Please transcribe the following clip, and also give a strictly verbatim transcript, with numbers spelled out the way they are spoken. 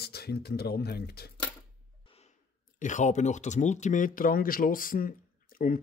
Hinten dran hängt. Ich habe noch das Multimeter angeschlossen, um